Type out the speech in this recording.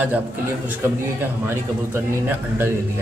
आज आपके लिए खुशखबरी है कि हमारी कबूतरनी ने अंडा दे दिया।